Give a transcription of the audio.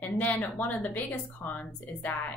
And then one of the biggest cons is that